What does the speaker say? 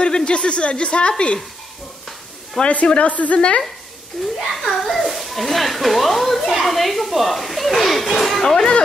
Would have been just happy. Want to see what else is in there? Isn't that cool? It's like a Lego book. Oh, another.